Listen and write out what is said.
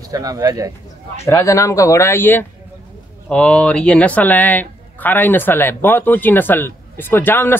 इसका नाम राजा है। राजा नाम का घोड़ा है ये। और ये नस्ल है खाराई नस्ल है, बहुत ऊंची नस्ल। इसको जाम नस्ल।